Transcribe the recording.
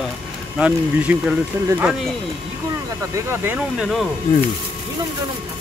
난 미싱 별로 쓸 일도 없다. 아니 이걸 갖다 내가 내놓으면은 이놈 저놈 다.